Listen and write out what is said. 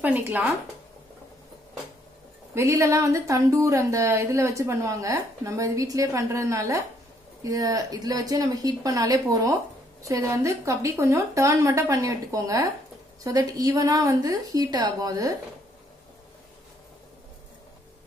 பண்ணிக்கலாம். வெளியிலலாம் வந்து தண்டூர் அந்த இதில் வச்சு பண்ணுவாங்க. நம்ம வீட்லயே பண்றதுனால இதில் வச்சு நம்ம ஹீட் பண்ணாலே போகிறோம். ஸோ இதை வந்து அப்படி கொஞ்சம் டேர்ன் மட்டும் பண்ணி விட்டுக்கோங்க. ஸோ that ஈவனாக வந்து ஹீட் ஆகும் அது.